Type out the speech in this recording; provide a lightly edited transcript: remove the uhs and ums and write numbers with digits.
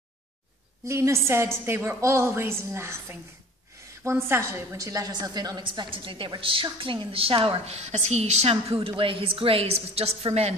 Lena said they were always laughing. One Saturday, when she let herself in unexpectedly, they were chuckling in the shower as he shampooed away his greys with Just for Men.